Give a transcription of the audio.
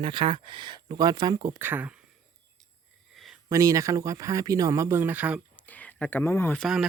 นะคะ ลูกออดฟาร์มกบค่ะ มื้อนี้นะคะ ลูกออดพาพี่น้องมาเบิ่งนะครับ แล้วก็มาเว้าให้ฟังนะ